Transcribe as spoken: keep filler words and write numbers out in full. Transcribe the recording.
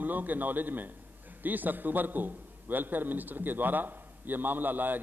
लोगों के नॉलेज में तीस अक्टूबर को वेलफेयर मिनिस्टर के द्वारा ये मामला लाया।